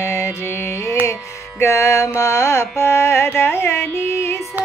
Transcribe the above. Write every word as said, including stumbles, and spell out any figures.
Re Ga Ma Pa Da Ni Sa.